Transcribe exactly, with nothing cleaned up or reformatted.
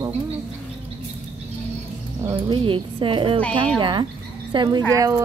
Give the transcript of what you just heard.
Bún. Rồi quý vị xem, khán giả xem video.